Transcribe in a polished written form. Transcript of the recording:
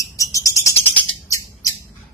(no speech)